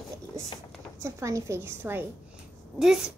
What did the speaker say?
Face. It's a funny face, like this.